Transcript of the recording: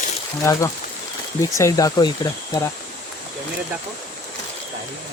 दाखव, big size दाखव इकडं जरा. कॅमेऱ्यात दाखव.